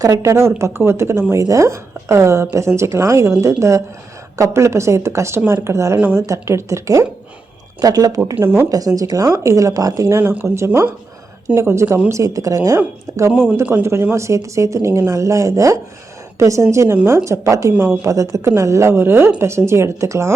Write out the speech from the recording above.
கரெக்டான ஒரு பக்குவத்துக்கு நம்ம இதை பிசைஞ்சிக்கலாம். இது வந்து இந்த கப்பில் பிசைகிறதுக்கு கஷ்டமாக இருக்கிறதால நான் வந்து தட்டு எடுத்திருக்கேன். தட்டில் போட்டு நம்ம பிசைஞ்சிக்கலாம். இதில் பார்த்திங்கன்னா நான் கொஞ்சமாக இன்னும் கொஞ்சம் கம்மு சேர்த்துக்கிறேங்க. கம்மு வந்து கொஞ்சம் கொஞ்சமாக சேர்த்து சேர்த்து நீங்கள் நல்லா இதை பிசைஞ்சு நம்ம சப்பாத்தி மாவு பதத்துக்கு நல்லா ஒரு பிசைஞ்சு எடுத்துக்கலாம்.